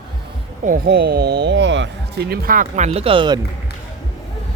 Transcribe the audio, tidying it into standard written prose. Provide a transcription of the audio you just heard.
โอ้โห ทีมนี้ภาคมันเหลือเกิน